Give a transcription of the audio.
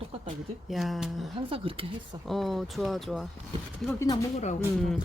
똑같다, 그지? 야. 항상 그렇게 했어. 어, 좋아, 좋아. 이거 그냥 먹으라고.